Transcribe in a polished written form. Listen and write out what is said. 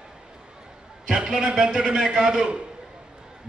చెట్లను పెంచడమే కాదు.